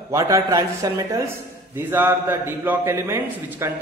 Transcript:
What are transition metals? These are the d block elements which contain